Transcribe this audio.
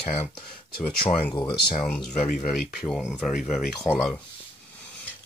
can to a triangle that sounds very, very pure and very, very hollow.